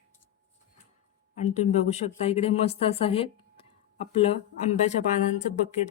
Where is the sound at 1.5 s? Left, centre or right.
Left.